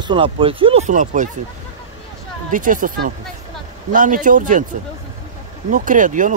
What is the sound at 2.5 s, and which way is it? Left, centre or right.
Speech, right.